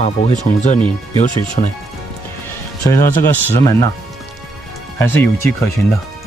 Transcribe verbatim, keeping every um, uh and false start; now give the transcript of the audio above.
不会从这里流水出来。所以说这个石门呢，还是有迹可循的。